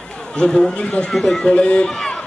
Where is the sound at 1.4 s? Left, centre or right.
Left.